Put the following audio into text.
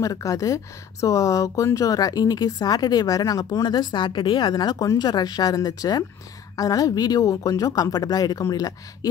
இருக்காது. ஸோ கொஞ்சம் இன்றைக்கி சாட்டர்டே வேறு, நாங்கள் போனது சாட்டர்டே, அதனால் கொஞ்சம் ரஷ்ஷாக இருந்துச்சு. அதனால் வீடியோ கொஞ்சம் கம்ஃபர்டபுளாக எடுக்க முடியல.